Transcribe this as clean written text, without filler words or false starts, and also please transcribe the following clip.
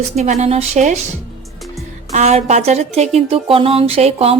চুষনি বানানো শেষ। আর বাজারের থেকে কিন্তু কোনো অংশেই কম।